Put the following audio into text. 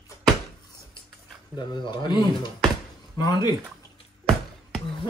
දැන් මේ තරහ ගිහින් එනවා. මහන්සි.